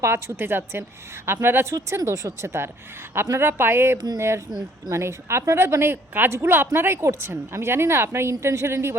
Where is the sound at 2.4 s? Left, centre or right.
Right.